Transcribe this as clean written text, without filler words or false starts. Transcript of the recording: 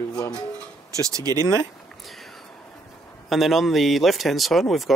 Just to get in there. And then on the left hand side we've got